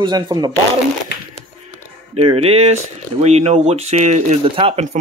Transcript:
In from the bottom. There it is. The way you know which is the top and from